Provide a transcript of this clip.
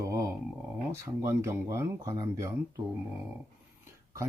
뭐 상관, 경관, 관한변, 또 뭐.